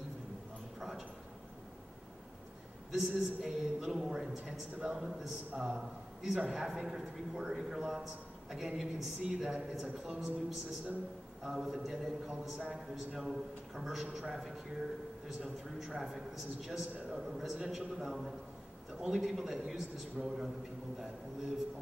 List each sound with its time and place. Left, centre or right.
0.7 s a sound: centre
2.9 s a man's voice: centre
4.9 s a man's voice: centre